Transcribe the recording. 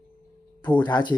ผู้ท้าชิง